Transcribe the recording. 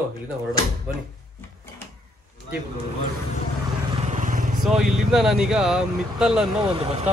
ಇಲ್ಲಿಂದ ಹೊರಡೋದು ಬನ್ನಿ. ಸೊ ಇಲ್ಲಿಂದ ನಾನೀಗ ಮಿತ್ತಲ್ ಅನ್ನೋ ಒಂದು ಬಸ್.